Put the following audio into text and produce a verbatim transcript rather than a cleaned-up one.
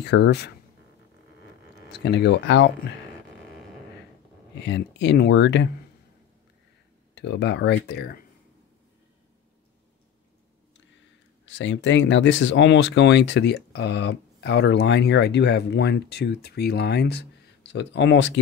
Curve. It's gonna go out and inward to about right there. Same thing. Now this is almost going to the uh, outer line here. I do have one, two, three lines. So it's almost